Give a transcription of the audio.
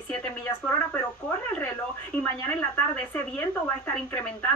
Millas por hora, pero corre el reloj y mañana en la tarde ese viento va a estar incrementando.